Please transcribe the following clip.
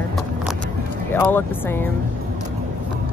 They all look the same.